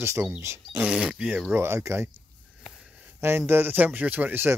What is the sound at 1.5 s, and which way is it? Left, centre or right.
Speech, right.